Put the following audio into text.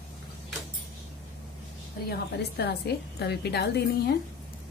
और यहाँ पर इस तरह से तवे पे डाल देनी है।